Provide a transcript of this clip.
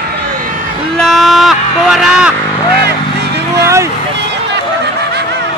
La! Bawara! Di mo ay!